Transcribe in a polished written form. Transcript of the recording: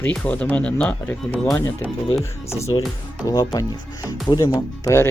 Приїхала до мене на регулювання теплових зазорів клапанів. Будемо.